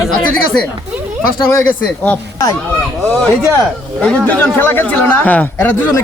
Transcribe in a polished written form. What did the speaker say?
আচ্ছা ঠিক আছে, পাঁচটা হয়ে গেছে। এই যে দুজন খেলা খেলছিল না, এরা দুজনে।